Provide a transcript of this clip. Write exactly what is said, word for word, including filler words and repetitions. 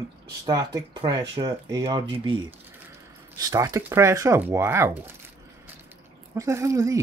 Static pressure A R G B. Static pressure? Wow. What the hell are these?